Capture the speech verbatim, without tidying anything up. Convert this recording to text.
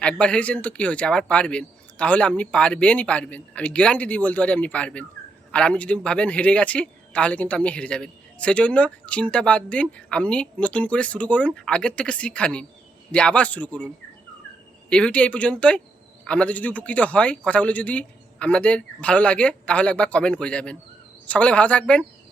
একবার হেরেছেন তো কী হয়েছে, আবার পারবেন। তাহলে আপনি পারবেনই পারবেন, আমি গ্যারান্টি দিয়ে বলতে পারি আপনি পারবেন। আর আপনি যদি ভাবেন হেরে গেছি, তাহলে কিন্তু আপনি হেরে যাবেন। সেজন্য চিন্তা বাদ দিন, আপনি নতুন করে শুরু করুন, আগের থেকে শিক্ষা নিন, দিয়ে আবার শুরু করুন। এই ভিডিওটি এই পর্যন্তই। আপনাদের যদি উপকৃত হয় কথাগুলো, যদি আপনাদের ভালো লাগে, তাহলে একবার কমেন্ট করে যাবেন। সকলে ভালো থাকবেন।